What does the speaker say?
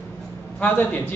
他在点进。